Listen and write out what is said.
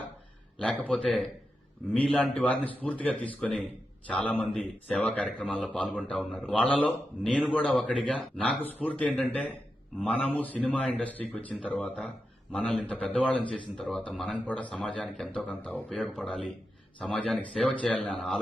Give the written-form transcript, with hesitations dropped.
లేకపోతే మీలాంటి వారిని స్ఫూర్తిగా తీసుకొని చాలా మంది సేవా కార్యక్రమాల్లో పాల్గొంటా ఉన్నారు. వాళ్ళలో నేను కూడా ఒకడిగా. నాకు స్ఫూర్తి ఏంటంటే, మనము సినిమా ఇండస్ట్రీకి వచ్చిన తర్వాత, మనల్ని ఇంత పెద్దవాళ్ళని చేసిన తర్వాత మనం కూడా సమాజానికి ఎంతో కొంత ఉపయోగపడాలి, సమాజానికి సేవ చేయాలని.